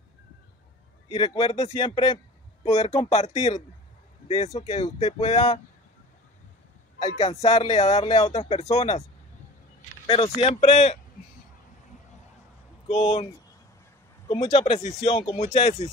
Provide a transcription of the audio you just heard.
Y recuerde siempre poder compartir de eso que usted pueda alcanzarle a darle a otras personas, pero siempre con mucha precisión, con mucha decisión.